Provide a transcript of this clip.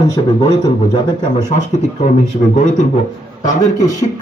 হিসেবে গড়ে তুলব, যাদেরকে আমরা সাংস্কৃতিক কর্মী হিসেবে গড়ে তুলব, তাদেরকে শিক্ষা।